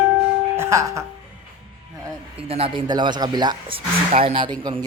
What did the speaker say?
Tignan natin yung dalawa sa kabila. Bisitahin natin kung anong